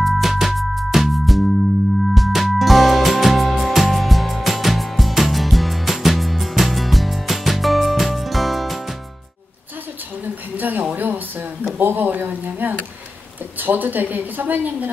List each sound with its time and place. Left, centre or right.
0.0 s music: centre
10.6 s a sound: right
13.6 s a woman's voice: right